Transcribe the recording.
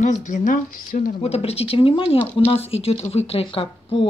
У нас длина, все нормально. Вот обратите внимание, у нас идет выкройка по